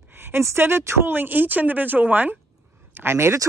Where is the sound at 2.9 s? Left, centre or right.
Right.